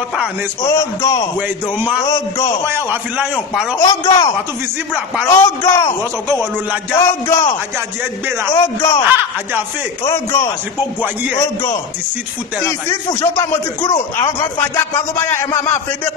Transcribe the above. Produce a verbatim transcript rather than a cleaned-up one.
And exporter. Oh God. Wẹ̀dọ̀má. Oh God. Tó bá yà wàá fi lion parọ́. Oh God. Wàá tún fi zebra parọ́. Oh God. Ìwọ sọ pé wọ́n ló lajá. Oh God. Ajá díẹ̀ gbéra. Oh God. Ah, ajá fake. Oh God. Àṣírí gun ayé ẹ̀. Oh God. Deceitful terabyte. Deceitful ṣọ́tà mo ti kúrò. Àwọn kan fajá pa tó bá yá ẹ máa máa fedé.